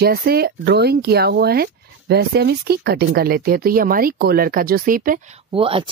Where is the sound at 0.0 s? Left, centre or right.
Right.